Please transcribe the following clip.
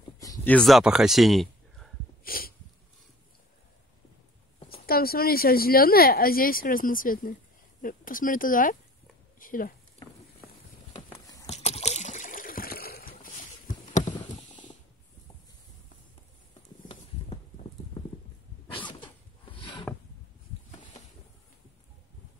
И запах осенний. Там, смотри, все зеленое, а здесь разноцветное. Посмотри туда, сюда.